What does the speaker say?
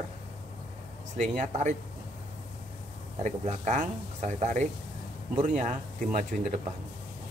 Slingnya tarik, tarik ke belakang, setelah tarik, murnya dimajuin ke depan.